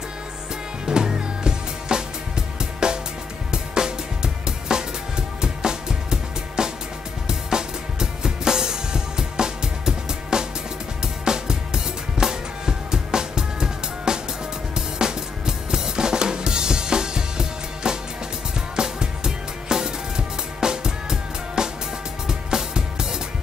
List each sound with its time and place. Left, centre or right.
0.8 s music: centre
7.2 s drum kit: centre
11.2 s music: centre
14.7 s drum kit: centre
18.8 s music: centre